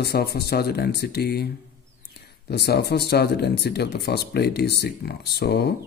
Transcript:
The surface charge density? The surface charge density of the first plate is sigma. So